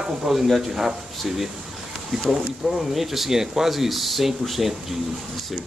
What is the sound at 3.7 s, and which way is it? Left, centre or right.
Speech, centre.